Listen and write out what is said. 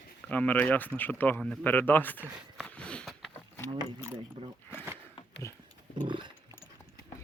Камера ясно, що того не передасть. Малий людей брав.